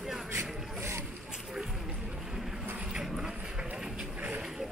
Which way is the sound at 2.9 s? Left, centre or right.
Centre.